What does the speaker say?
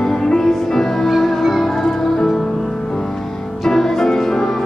Mary's love? Does it